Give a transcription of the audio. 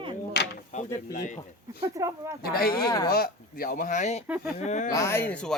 6-7 ปี จะได้อีกเหรอ เดี๋ยวเอามาให้ หลายในสวน